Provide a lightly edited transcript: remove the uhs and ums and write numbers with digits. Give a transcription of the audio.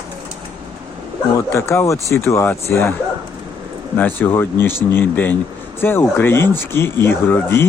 От така от ситуація на сьогоднішній день. Це українські ігрові.